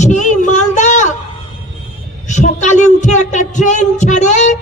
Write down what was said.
সেই মালদা সকালে উঠে একটা ট্রেন ছাড়ে।